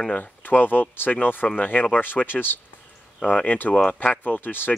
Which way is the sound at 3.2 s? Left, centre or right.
Left.